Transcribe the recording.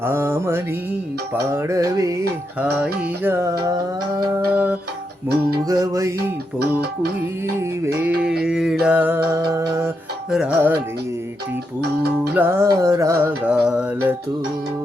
ఆమని పాడవే హాయిగా, మూగవై పోకు ఈ వేళ, రాలేటి పూల రాగాలతో.